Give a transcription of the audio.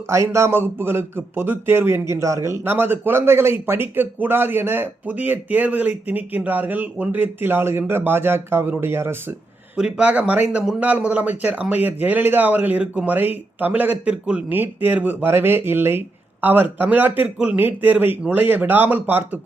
5ஆம் வகுப்புகளுக்கு பொதுத் தேர்வு என்கின்றார்கள். நமது குழந்தைகளை படிக்கக்கூடாது என புதிய தேர்வுகளை திணிக்கின்றார்கள் ஒன்றியத்தில் ஆளுகின்ற பாஜகவினுடைய அரசு. குறிப்பாக மறைந்த முன்னாள் முதலமைச்சர் அம்மையர் ஜெயலலிதா அவர்கள் இருக்கும் வரை தமிழகத்திற்குள் நீட் தேர்வு வரவே இல்லை. அவர் தமிழ்நாட்டிற்குள் நீட் தேர்வை நுழைய விடாமல் பார்த்து